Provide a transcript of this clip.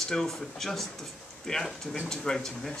Still, for just the act of integrating this.